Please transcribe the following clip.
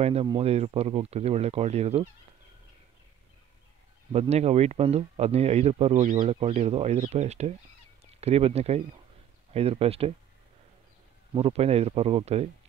ರೂಪಾಯಿಂದ 35 ರೂಪಾಯಿವರೆಗೂ ಹೋಗ್ತದೆ, ಒಳ್ಳೆ ಕ್ವಾಲಿಟಿ ಇರೋದು. ಬದನೆಕಾಯಿ ವೆಯ್ಟ್ ಬಂದು 15 5 ರೂಪಾಯಿವರೆಗೂ ಹೋಗಿದೆ, ಒಳ್ಳೆ ಕ್ವಾಲಿಟಿ ಇರೋದು, 5 ರೂಪಾಯಿ ಅಷ್ಟೇ. ಕರಿ ಬದನೆಕಾಯಿ 5 ರೂಪಾಯಿ ಅಷ್ಟೇ, 3 ರೂಪಾಯಿಂದ 5 ರೂಪಾಯಿವರೆಗೂ ಹೋಗ್ತದೆ.